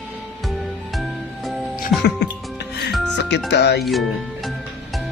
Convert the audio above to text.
Sakit kaayo.